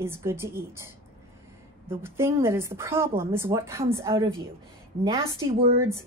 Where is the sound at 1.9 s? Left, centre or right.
Centre.